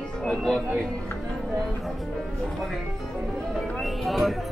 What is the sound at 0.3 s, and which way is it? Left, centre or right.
Speech, centre.